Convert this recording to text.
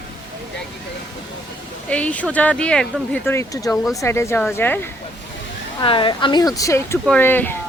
এই সোজা দিয়ে একদম ভেতরে একটু জঙ্গল সাইডে যাওয়া যায়। আর আমি হচ্ছে একটু পরে।